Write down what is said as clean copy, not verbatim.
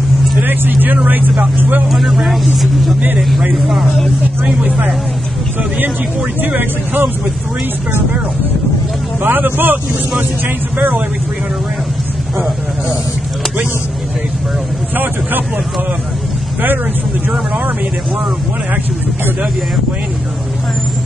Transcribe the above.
It actually generates about 1,200 rounds a minute rate of fire. Extremely fast. So the MG42 actually comes with 3 spare barrels. By the book, you were supposed to change the barrel every 300 rounds. Which we talked to a couple of veterans from the German army that were, one actually was a POW at landing during the war.